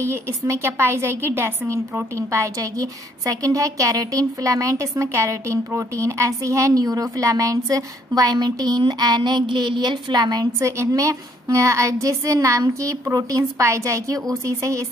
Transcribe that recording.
ये इसमें क्या पाई जाएगी, डेस्मिन प्रोटीन पाई जाएगी। सेकंड है कैरेटिन फिलामेंट, इसमें कैरेटिन प्रोटीन। ऐसी है neurofilaments, vimentin and glial filaments, इनमें जिस नाम की प्रोटीन्स पाई जाएगी उसी से।